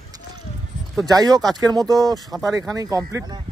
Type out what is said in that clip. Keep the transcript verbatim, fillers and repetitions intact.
তো যাই হোক, আজকের মতো সাঁতার এখানেই কমপ্লিট।